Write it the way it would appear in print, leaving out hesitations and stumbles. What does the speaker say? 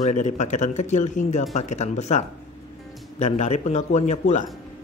Mulai dari paketan kecil hingga paketan besar. Dan dari pengakuannya pula,